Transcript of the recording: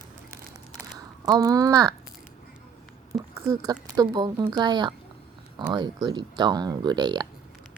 엄마, 그 각도 뭔가요? 얼굴이 동그래요.